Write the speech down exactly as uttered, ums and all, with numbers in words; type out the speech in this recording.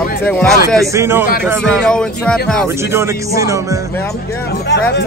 I'm telling you, when I tell you, casino and casino and trap house. What you doing in the casino, man? Man, I'm gambling. Trap.